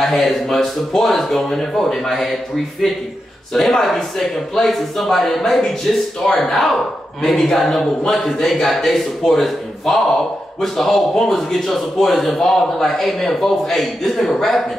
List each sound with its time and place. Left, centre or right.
0.0 s a man's voice: centre